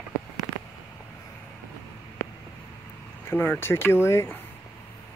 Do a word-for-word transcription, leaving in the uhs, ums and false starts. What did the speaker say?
Can articulate.